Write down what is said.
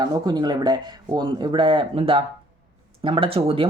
നോക്കൂ നിങ്ങളിവിടെ ഇവിടെ എന്താ നമ്മുടെ ചോദ്യം?